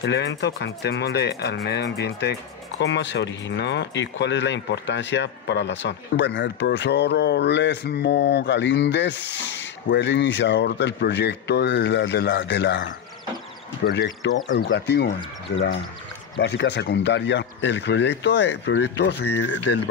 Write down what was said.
El evento Cantémosle al Medio Ambiente, ¿cómo se originó y cuál es la importancia para la zona? Bueno, el profesor Lesmo Galíndez fue el iniciador del proyecto proyecto educativo de la básica secundaria. El proyecto del